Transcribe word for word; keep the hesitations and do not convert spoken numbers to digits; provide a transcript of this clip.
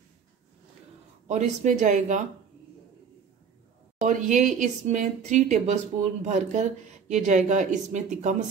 और इसमें जाएगा, और ये इसमें three table spoon भरकर ये जाएगा इसमें टिक्का।